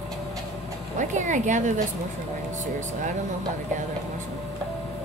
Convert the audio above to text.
Why can't I gather this mushroom? Seriously, I don't know how to gather a mushroom.